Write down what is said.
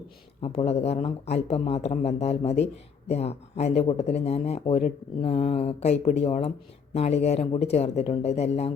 അപ്പോൾ അത് കാരണം അല്പം മാത്രം വെന്താൽ മതി. അതിന്റെ കൂട്ടത്തിൽ ഞാൻ ഒരു കൈപ്പിടിയോളം നാളികേരം കൂടി ചേർത്തിട്ടുണ്ട്. ഇതെല്ലാം.